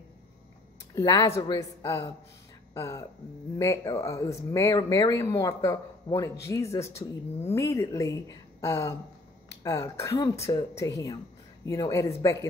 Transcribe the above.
Lazarus, it was Mary and Martha wanted Jesus to immediately come to him, you know, at his beck.